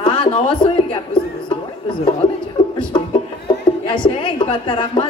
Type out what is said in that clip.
Ha, novvos so'yilgan. Uzr, uzr, uzr, onajon, urushmang. Yashang, katta rahmat.